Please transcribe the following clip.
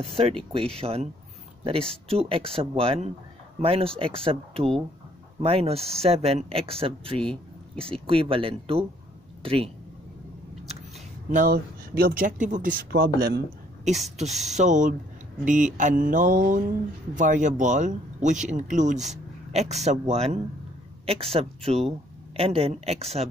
Third equation, that is 2x sub 1 minus x sub 2 minus 7x sub 3 is equivalent to 3. Now, the objective of this problem is to solve the unknown variable, which includes x sub 1, x sub 2, and then x sub